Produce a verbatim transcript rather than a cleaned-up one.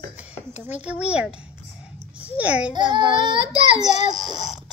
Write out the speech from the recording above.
Don't make it weird. Here is a burrito.